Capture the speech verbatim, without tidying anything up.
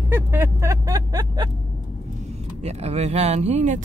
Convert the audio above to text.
Ja, we gaan hier naartoe.